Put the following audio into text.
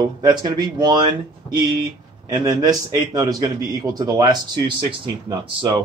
That's going to be 1, E, and then this eighth note is going to be equal to the last two 16th notes. So